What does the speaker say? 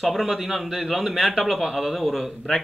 so அப்புறம் பார்த்தீங்கன்னா வந்து இதில் வந்து மேட்டாப்பில் அதாவது ஒரு